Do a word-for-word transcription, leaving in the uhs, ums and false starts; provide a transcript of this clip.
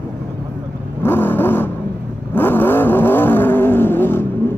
(no speech)